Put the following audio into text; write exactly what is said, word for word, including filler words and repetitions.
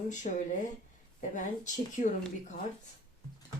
Şöyle ve ben çekiyorum bir kart.